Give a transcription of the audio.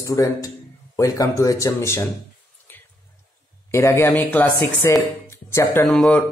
Student, welcome to HM Mission. এর আগে আমি ক্লাস সিক্সের চ্যাপ্টার নম্বর